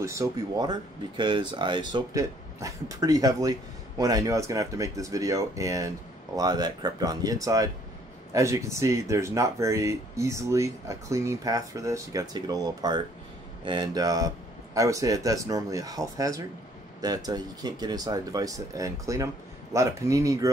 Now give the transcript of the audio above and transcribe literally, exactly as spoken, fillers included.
Soapy water because I soaped it pretty heavily when I knew I was gonna have to make this video, and a lot of that crept on the inside. As you can see, there's not very easily a cleaning path for this. You gotta take it all apart, and uh, I would say that that's normally a health hazard, that uh, you can't get inside a device and clean them. A lot of panini grills.